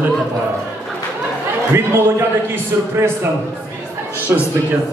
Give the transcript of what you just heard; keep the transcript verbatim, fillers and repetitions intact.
Велика пара. Від молодят якийсь сюрприз там, щось таке.